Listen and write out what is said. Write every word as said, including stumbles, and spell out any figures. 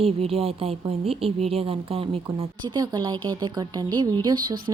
ఈ వీడియో అయితే అయిపోయింది. ఈ వీడియో కనుక మీకు నచ్చితే ఒక లైక్ అయితే కొట్టండి. వీడియోస్ చూస్తున్న.